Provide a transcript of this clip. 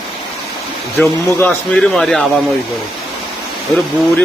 ജമ്മു കാശ്മീർ മാതിരി ആവാൻ നോക്കിക്കോളൂ. ഒരു.